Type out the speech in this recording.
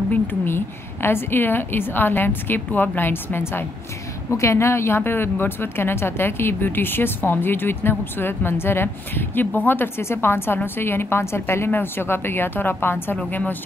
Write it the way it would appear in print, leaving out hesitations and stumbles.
Been to me as is a landscape to a blind man's eye. वो कहना, यहाँ पे वर्ड्सवर्थ कहना चाहता है कि ये ब्यूटिशियस फॉर्म्स, ये जो इतना खूबसूरत मंज़र है, ये बहुत अरसे से, 5 सालों से, यानी 5 साल पहले मैं उस जगह पे गया था और अब 5 साल हो गए मैं उस।